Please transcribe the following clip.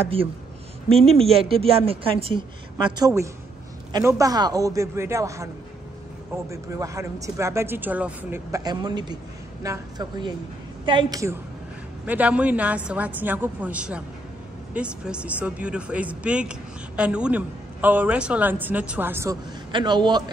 Biom. Menim yɛ de bia meka nti matɔ wei. Ɛno ba ha, ɔwɔ bebree da wɔ ha nom. Ɔwɔ bebree wɔ ha nom, nti bra bɛgye jollof no ɛmo no bi na fɛ kɔyɛ yi. Thank you. Meda mo nyinaa sɛ wate. Nyankopɔn nhyira mo. This place is so beautiful. It's big and wonim ɔwɔ restaurant no toa so ɛna ɔwɔ.